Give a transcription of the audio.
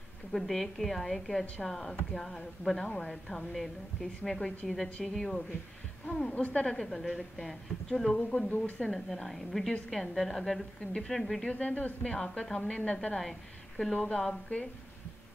कि कोई देख के आए कि अच्छा क्या बना हुआ है थंबनेल, कि इसमें कोई चीज़ अच्छी ही होगी। हम उस तरह के कलर रखते हैं जो लोगों को दूर से नज़र आए। वीडियोस के अंदर अगर डिफरेंट वीडियोस हैं तो उसमें आपका थंबनेल नज़र आए कि लोग आपके।